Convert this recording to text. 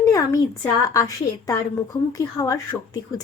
আমি যা আসে তার মুখোমুখি হওয়ার শক্তি খুঁজে।